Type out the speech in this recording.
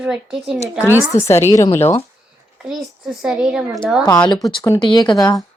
రొట్టె తినుట క్రీస్తు శరీరములో క్రీస్తు శరీరములో పాలు పుచ్చుకున్నటియే కదా.